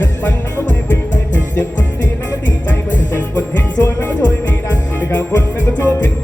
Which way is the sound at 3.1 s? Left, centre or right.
Left.